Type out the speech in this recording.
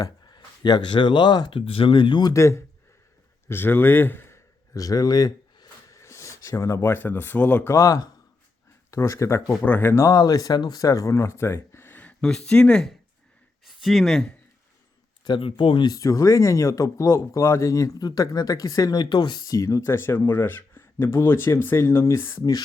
Як жила, тут жили люди, жили, жили. Ще вона, бачите, до сволока. Трошки так попрогиналися, ну все ж воно цей. Ну, стіни, це тут повністю глиняні, ото вкладені. Тут так не такі сильно й товсті. Ну це ще ж, може ж, не було чим сильно.